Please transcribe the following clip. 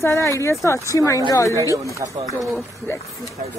ସାରା ideas ତ ଅଛି ମାଇଣ୍ଡରେ ଅଲରେଡ଼ି, ତ let's.